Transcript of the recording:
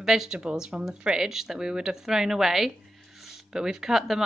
Vegetables from the fridge that we would have thrown away, but we've cut them